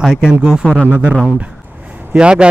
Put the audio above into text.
I can go for another round. Yeah.